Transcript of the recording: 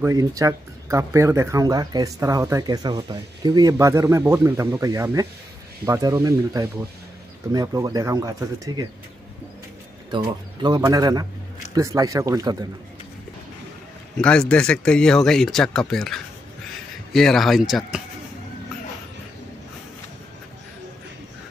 इंचाक का पेड़ दिखाऊंगा किस तरह होता है, कैसा होता है, क्योंकि ये बाज़ार में बहुत मिलता है हम लोग का, यहाँ में बाज़ारों में मिलता है बहुत। तो मैं आप लोगों को दिखाऊंगा अच्छा से, ठीक है। तो लोग बने रहना, please like share comment कर देना। गाइस देख सकते हैं ये हो गया इंचाक का पेड़, ये रहा इंचाक।